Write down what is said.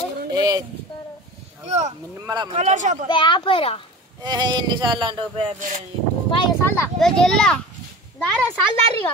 ఏ పేపరా? ఎన్నిసార్లు అంటావు పేపర్ అని? జిల్లా దారా సాల్దారిగా.